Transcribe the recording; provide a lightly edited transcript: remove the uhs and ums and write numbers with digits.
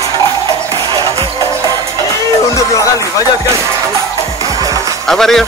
Ih, undur dua kali, maju sekali. Apa, Rio?